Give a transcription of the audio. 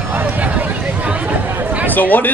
So what is